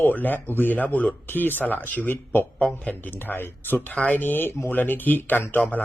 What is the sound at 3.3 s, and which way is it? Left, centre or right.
Speech, left.